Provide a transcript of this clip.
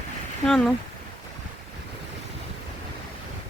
А ну.